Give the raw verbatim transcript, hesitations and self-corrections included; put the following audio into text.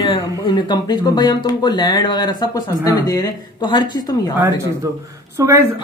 इन companies को, भाई हम तुमको लैंड वगैरह सब कुछ सस्ते में दे रहे हैं, तो हर चीज तुम यहाँ हर चीज दो। So guys.